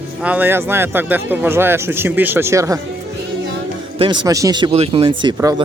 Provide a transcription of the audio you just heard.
Але я знаю, так дехто вважає, що чим більша черга, тим смачніші будуть млинці, правда?